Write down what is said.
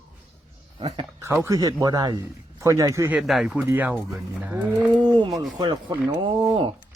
เขาคือเฮ็ดบ่ได้พ่อใหญ่คือเฮ็ดได้ผู้เดียวแบบนี้นะ โอ้ มันก็คนละคนเนาะ